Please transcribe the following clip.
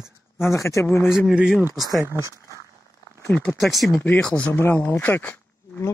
Надо хотя бы на зимнюю резину поставить, может, кто-нибудь под такси бы приехал, забрал. А вот так, ну,